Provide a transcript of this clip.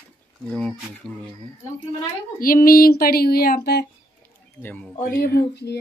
ये मूंगफली की मींग है। ये मींग पड़ी हुई है यहाँ पे। ये और ये मूंगफली है।